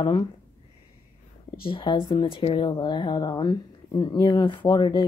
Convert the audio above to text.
It just has the material that I had on. And even if water did